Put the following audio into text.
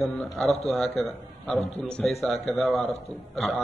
عرفت هكذا، عرفت القيس هكذا، وعرفت.